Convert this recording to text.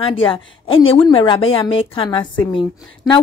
Deɛ a ɛnna ewu no awuraba yi a meka n'asɛm yi na.